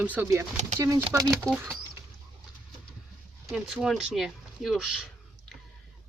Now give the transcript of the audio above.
Sobie 9 pawików, więc łącznie już.